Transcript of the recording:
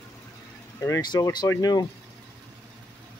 Everything still looks like new.